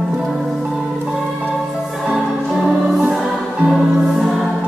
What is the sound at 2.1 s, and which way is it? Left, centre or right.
Music, centre.